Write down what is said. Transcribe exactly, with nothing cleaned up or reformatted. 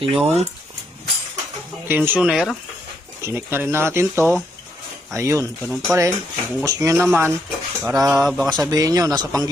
Yung tensioner. Chinek na rin natin to. Ayun, ganun pa rin. Kung gusto nyo naman, para baka sabihin nyo, nasa pang